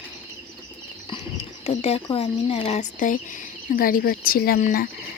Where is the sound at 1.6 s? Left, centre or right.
Left.